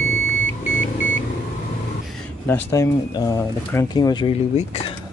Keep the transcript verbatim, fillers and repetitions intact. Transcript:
Last time, uh, the cranking was really weak.